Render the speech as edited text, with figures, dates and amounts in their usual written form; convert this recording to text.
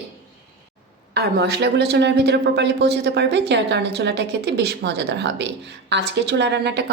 আর মশলাগুলো ছোলার ভিতরে প্রপারলি পৌঁছতে পারবে, যার কারণে ছোলাটা খেতে বেশ মজাদার হবে। আজকে ছোলা রান্নাটা।